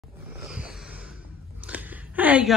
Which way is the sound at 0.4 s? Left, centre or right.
Centre.